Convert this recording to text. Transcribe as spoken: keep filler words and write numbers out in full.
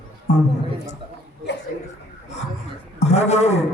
ಹಾಗೆಯೇ.